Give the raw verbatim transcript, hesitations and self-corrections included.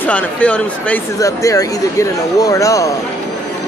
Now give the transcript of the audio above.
Trying to fill them spaces up there, either get an award off.